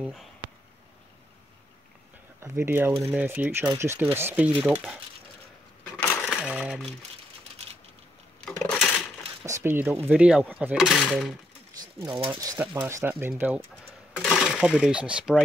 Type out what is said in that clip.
A video in the near future. I'll just do a speeded up video of it being, you know, like step by step being built. I'll probably do some spray.